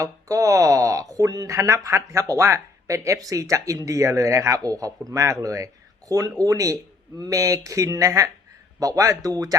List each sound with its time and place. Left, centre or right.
0.0 s speech: right